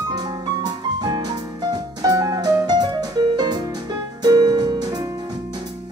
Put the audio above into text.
(no speech)